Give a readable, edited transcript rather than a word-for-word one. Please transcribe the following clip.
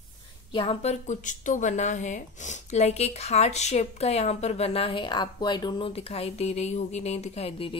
यहाँ पर कुछ तो बना है, लाइक एक हार्ट शेप का यहाँ पर बना है। आपको I don't know दिखाई दे रही होगी, नहीं दिखाई दे रही।